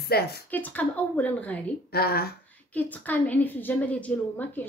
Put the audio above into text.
بزاف. كيتقام اولا غالي. كيتقام يعني في الجمالية ديالو ما.